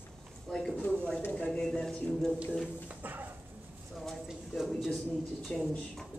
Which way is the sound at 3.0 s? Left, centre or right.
Right.